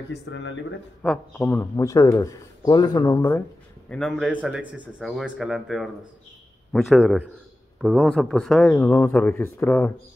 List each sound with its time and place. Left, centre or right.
0.1 s speech: left
1.0 s speech: centre